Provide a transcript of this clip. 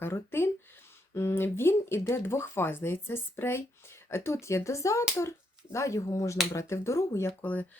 Каротин. Він іде двохфазний, це спрей. Тут є дозатор, да, його можна брати в дорогу. Я коли